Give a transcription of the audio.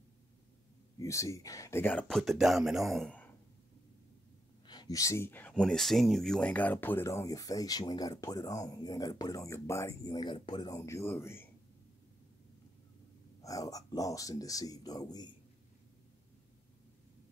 You see, they got to put the diamond on. You see, when it's in you, you ain't got to put it on your face. You ain't got to put it on. You ain't got to put it on your body. You ain't got to put it on jewelry. How lost and deceived are we?